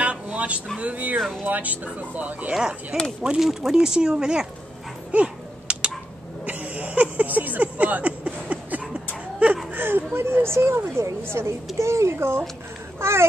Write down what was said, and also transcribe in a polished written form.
Out and watch the movie or watch the football game Yeah. with you. Hey, what do you see over there? Hey. He sees a bug. What do you see over there, you silly? There you go. All right.